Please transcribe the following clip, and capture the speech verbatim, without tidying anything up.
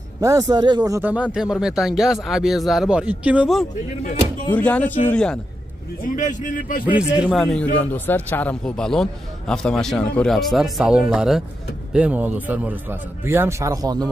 Men sizlarga ko'rsataman, temir metan gaz, A B S'lari bor. Ikkimi bu? Yurganichi yurgani? o'n besh minglik. bir yuz yigirma ming yurgan do'stlar, charm balon avtomashinani ko'ryapsizlar, salonlari bemalol do'stlar murojaat qilasizlar. Bu ham Sharxonni.